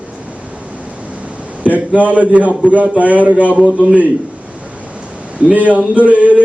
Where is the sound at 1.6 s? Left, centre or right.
Right.